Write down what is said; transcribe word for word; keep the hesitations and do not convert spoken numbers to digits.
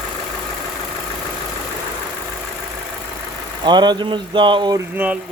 Aracımız daha orijinal.